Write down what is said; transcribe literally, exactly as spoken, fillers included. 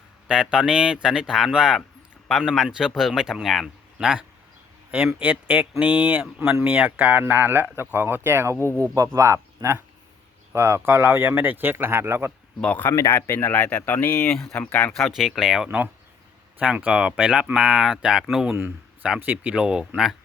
แต่ตอนนี้สันนิษฐานว่าปั๊มน้ำมันเชื้อเพลิงไม่ทำงานนะ เอ็ม เอส เอ็กซ์ นี้มันมีอาการนานแล้วเจ้าของเขาแจ้งว่าวูบวูบวับวับนะ ก็ก็เรายังไม่ได้เช็ครหัสเราก็บอกเขาไม่ได้เป็นอะไร แต่ตอนนี้ทำการเข้าเช็คแล้วเนาะ ช่างก็ไปรับมาจากนู่น สามสิบ กิโลนะ